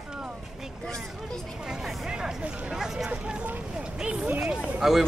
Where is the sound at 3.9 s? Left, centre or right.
Centre.